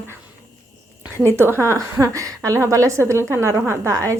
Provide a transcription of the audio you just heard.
ᱱᱤᱛᱚᱜ ᱦᱟᱸᱜ ᱟᱞᱮ ᱦᱚᱸ ᱵᱟᱞᱮ ᱥᱟᱹᱛ ᱞᱮᱱᱠᱷᱟᱱ ᱟᱨᱚ ᱦᱟᱸᱜ ᱫᱟᱜ ᱮ᱾